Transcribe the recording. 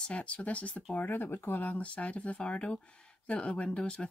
Set. So this is the border that would go along the side of the Vardo, the little windows with